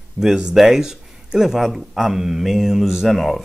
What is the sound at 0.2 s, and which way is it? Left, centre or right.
Speech, centre.